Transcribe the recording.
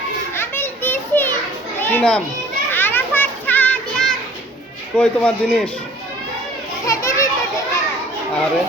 আমি দিছি। কি নাম? আরাফাত সাদিয়ান। কই তোমার জিনিস? সেদিনই তো দিলাম। আরে।